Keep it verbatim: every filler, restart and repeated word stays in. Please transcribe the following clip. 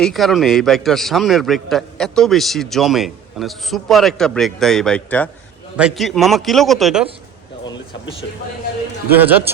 এই কারণে এই বাইকটার সামনের ব্রেকটা এত বেশি জমে, মানে সুপার একটা ব্রেক দেয় এই বাইকটা। ভাই কি মামা, কিলো কত এটার? অনলি ছাব্বিশশো। দুই হাজার।